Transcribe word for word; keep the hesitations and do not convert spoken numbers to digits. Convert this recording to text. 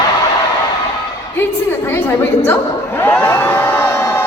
일 층은 당연히 잘 보이겠죠?